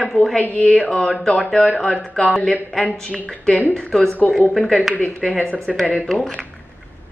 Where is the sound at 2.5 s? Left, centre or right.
Centre.